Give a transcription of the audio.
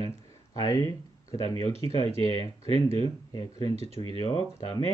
R, 그 다음에 여기가 이제 gland, 예, gland 쪽이죠. 그 다음에.